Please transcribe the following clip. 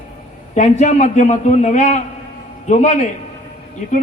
त्यांच्या माध्यमातून नव्या जोमाने इथून.